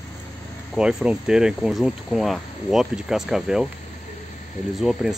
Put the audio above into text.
COI Fronteira, em conjunto com a UOP de Cascavel, realizou a apreensão.